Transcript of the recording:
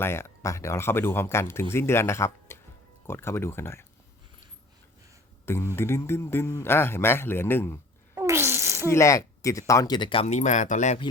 อะไรอ่ะไปเดี๋ยวเราเข้าไปดูพร้อมกันถึงสิ้นเดือนนะครับ กดเข้าไปดูกันหน่อย ตึนตึนตึนตึนตึนอ่ะเห็นไหมเหลือหนึ่ง ที่แรกตอนกิจกรรมนี้มาตอนแรกพี่